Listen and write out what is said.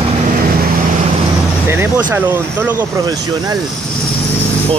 Tenemos al odontólogo profesional.